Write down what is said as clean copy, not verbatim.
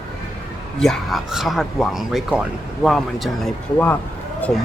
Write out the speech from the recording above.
อย่าคาดหวังไว้ก่อนว่ามันจะอะไร เพราะว่าผม